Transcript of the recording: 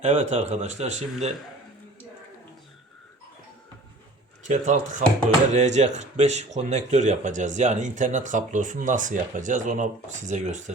Evet arkadaşlar, şimdi Cat6 kabloyla RJ45 konnektör yapacağız. Yani internet kablosunu nasıl yapacağız, ona size göstereceğim.